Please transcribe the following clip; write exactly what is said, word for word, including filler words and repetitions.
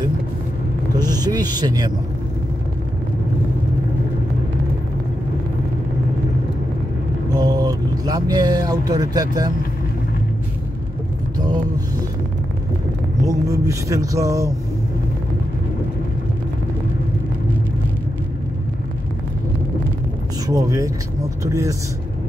To rzeczywiście nie ma. Bo dla mnie autorytetem to mógłby być tylko człowiek, no, który jest